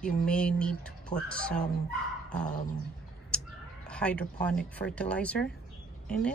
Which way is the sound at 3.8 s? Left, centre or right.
Centre.